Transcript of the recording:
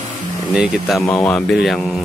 Ini kita mau ambil yang